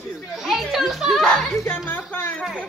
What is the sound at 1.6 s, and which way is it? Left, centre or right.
Music, left.